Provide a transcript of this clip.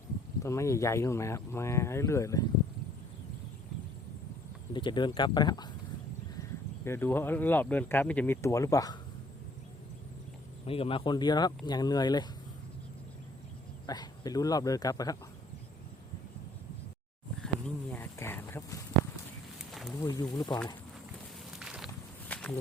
ต้นไม้ใหญ่ๆนู่นมาครับมาเรื่อยๆเลย เดี๋ยวจะเดินกลับไปนะครับ เดี๋ยวดูว่ารอบเดินกลับนี่จะมีตัวหรือเปล่า นี่ก็มาคนเดียวนะครับอย่างเหนื่อยเลย ไปลุ้นรอบเดินกลับไปครับ คันนี้มีอาการครับ ไม่รู้ว่าอยู่หรือเปล่าเนี่ย